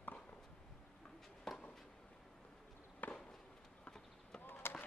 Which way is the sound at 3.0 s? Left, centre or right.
Left.